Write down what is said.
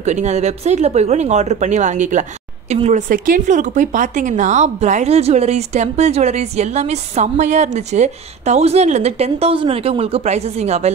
நீங்கள் அந்த வெப்சைட்டில் போய் கூட நீங்கள் ஆர்டர் பண்ணி வாங்கிக்கலாம். இவங்களோட செகண்ட் ஃப்ளோருக்கு போய் பார்த்தீங்கன்னா bridal jewelleries, temple jewelleries எல்லாமே செம்மையாக இருந்துச்சு. 1000லேருந்து 10,000 வரைக்கும் உங்களுக்கு ப்ரைஸஸ் இங்கே அவைலபிள்.